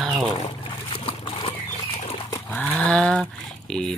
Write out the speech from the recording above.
Wow. Wah,